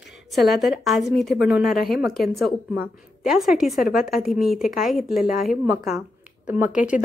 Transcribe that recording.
चला तर आज मी इथे बनवणार आहे मक्यांचा उपमा. त्यासाठी सर्वात आधी मी इथे काय घेतलेलं आहे, मका. तर मक्याचे